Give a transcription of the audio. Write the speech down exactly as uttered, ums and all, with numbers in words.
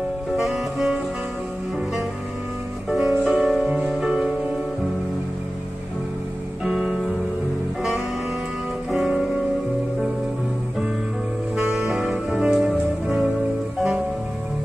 (no speech)